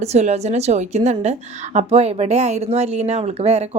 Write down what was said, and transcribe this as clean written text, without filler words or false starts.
സുലോചന ചോദിക്കുന്നുണ്ട്, അപ്പോൾ എവിടെയായിരുന്നു അലീന? അവൾക്ക് വേറെ